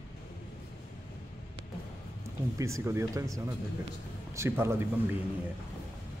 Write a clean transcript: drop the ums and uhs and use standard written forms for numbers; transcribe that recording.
Un pizzico di attenzione perché si parla di bambini e.